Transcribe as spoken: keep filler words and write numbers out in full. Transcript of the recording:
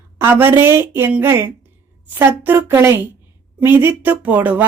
அவரே எங்கள் சத்துருக்களை மிதித்து போடுவார்.